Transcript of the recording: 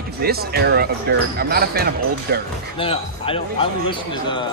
This era of Durk. I'm not a fan of old Durk. No, I don't. I only listen to the.